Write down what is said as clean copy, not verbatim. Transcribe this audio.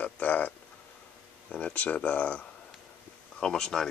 Got that, and it's at almost 90.